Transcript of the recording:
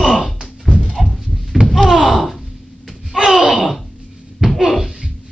Oh! Oh! Oh!